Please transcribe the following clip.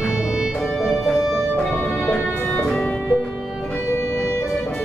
(no speech)